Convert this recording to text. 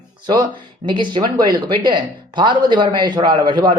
So இன்னைக்கு சிவன் கோயிலுக்கு போயிட்டு பார்வதி பரமேஸ்வரால வழிபாடு.